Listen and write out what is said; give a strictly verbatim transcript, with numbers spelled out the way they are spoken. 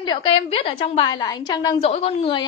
Liệu các em viết ở trong bài là ánh trăng đang dỗi con người.